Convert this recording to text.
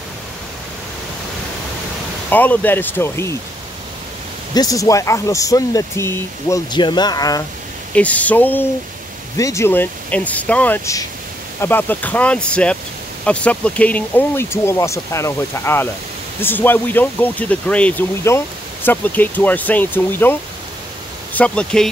All of that is Tawheed. This is why Ahlus Sunnati wal Jama'ah is so vigilant and staunch about the concept of supplicating only to Allah subhanahu wa ta'ala. This is why we don't go to the graves and we don't supplicate to our saints and we don't supplicate.